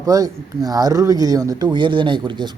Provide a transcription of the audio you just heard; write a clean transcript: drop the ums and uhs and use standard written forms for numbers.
அப்போ அருவிகுதி வந்துட்டு உயர்திணை குறிக்க.